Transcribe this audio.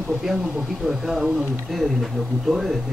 Copiando un poquito de cada uno de ustedes, los locutores, de